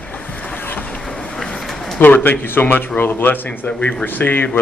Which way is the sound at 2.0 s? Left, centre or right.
Left.